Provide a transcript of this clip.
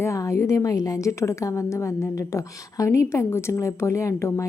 ആയുധേ മൈലാഞ്ചി ഇട്ട് കൊടുക്കാൻ വന്നിട്ടുണ്ട് കേട്ടോ. അവന് ഈ പെങ്കൊച്ചുങ്ങളെ പോലെയാണ് കേട്ടോ.